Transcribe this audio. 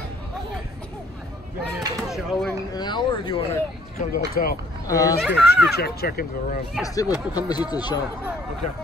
You want to show in an hour, or do you want to come to the hotel? We're just gonna check into the room. We'll come with you to the show. Okay.